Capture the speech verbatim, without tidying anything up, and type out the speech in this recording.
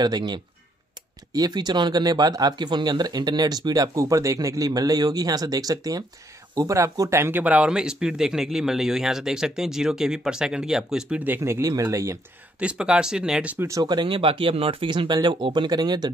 कर देंगे। ये फीचर ऑन करने के बाद आपके फ़ोन के अंदर इंटरनेट स्पीड आपको ऊपर देखने के लिए मिल रही होगी। यहाँ से देख सकते हैं ऊपर आपको टाइम के बराबर में स्पीड देखने के लिए मिल रही होगी। यहाँ से देख सकते हैं जीरो के बी पर सेकंड की आपको स्पीड देखने के लिए मिल रही है। तो इस प्रकार से net speed show करेंगे। बाकी आप नोटिफिकेशन पैनल जब ओपन करेंगे तो।